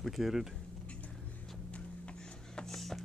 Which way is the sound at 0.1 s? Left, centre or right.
Centre.